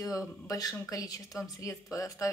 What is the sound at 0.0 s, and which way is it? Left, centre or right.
A woman's voice, left.